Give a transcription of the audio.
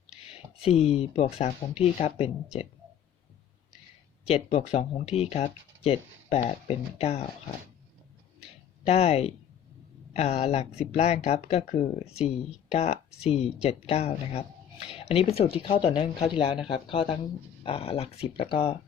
4บวก3คงที่ครับเป็น7 7บวก2คงที่ครับ7 8เป็น9ครับ ได้ หลัก10ล่างครับก็คือ4 9 4 7 9นะครับ อันนี้เป็นสูตรที่เข้าต่อเนื่องเข้าที่แล้วนะครับ เข้าทั้งหลัก10แล้วก็